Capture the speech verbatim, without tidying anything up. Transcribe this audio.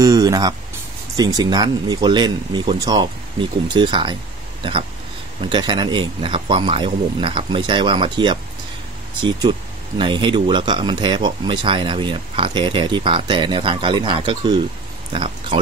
คือนะครับ สิ่งสิ่งนั้นมีคนเล่นมีคนชอบมีกลุ่มซื้อขายนะครับ มันก็แค่นั้นเองนะครับ ความหมายของผมนะครับ ไม่ใช่ว่ามาเทียบ ชี้จุดไหนให้ดูแล้วก็มันแท้เพราะไม่ใช่นะพี่พระแท้แท้ที่พระแต่แนวทางการเล่นหาก็คือนะครับเขา